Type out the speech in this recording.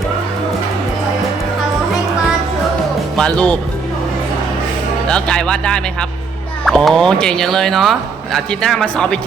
เขาให้วาดรูป วาดรูป แล้วกายวาดได้ไหมครับ โอ้เก่งจังเลยเนาะอาทิตย์หน้ามาสอบอีก